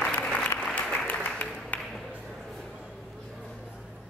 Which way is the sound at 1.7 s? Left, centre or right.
Left.